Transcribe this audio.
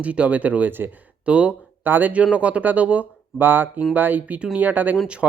টবেতে রয়েছে, তো তাদের জন্য কতটা দেবো? বা কিংবা এই পিটুনিয়াটা দেখুন 6।